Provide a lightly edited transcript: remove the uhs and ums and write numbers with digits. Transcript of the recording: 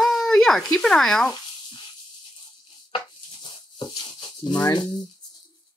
Yeah, keep an eye out. Do you mind?